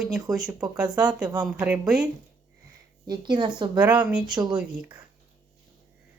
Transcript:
Сьогодні хочу показати вам гриби, які насобирав мій чоловік.